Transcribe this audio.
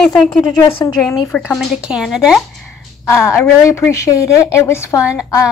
Thank you to Jess and Jaymee for coming to Canada. I really appreciate it. It was fun.